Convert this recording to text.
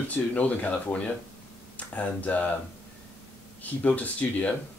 To Northern California, and he built a studio.